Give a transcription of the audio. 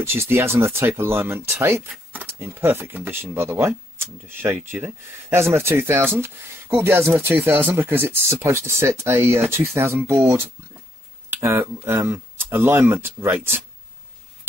Which is the Azimuth tape alignment tape, in perfect condition, by the way. I'll just show you to you there. Azimuth 2000. Called the Azimuth 2000 because it's supposed to set a 2000 baud alignment rate.